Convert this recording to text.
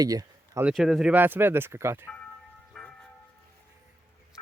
Але через рівець виде скакати.